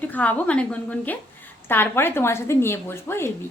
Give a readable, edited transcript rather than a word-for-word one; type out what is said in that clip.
একটু খাওয়াবো মানে গুনগুনকে, তারপরে তোমার সাথে নিয়ে বসবো এবি।